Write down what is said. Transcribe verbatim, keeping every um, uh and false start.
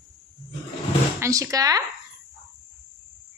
Anshika.